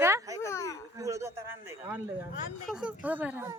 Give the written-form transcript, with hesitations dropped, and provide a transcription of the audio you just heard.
का? पिवळं धोतर आणलंय का? आणलंय. हो बरं.